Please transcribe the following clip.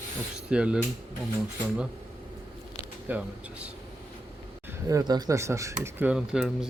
Oksitiyerlerin, ondan sonra devam edeceğiz. Evet arkadaşlar, ilk görüntülerimiz.